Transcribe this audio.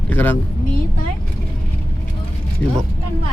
นี่กำลัง มีเต้ย นี่บอก กันว่า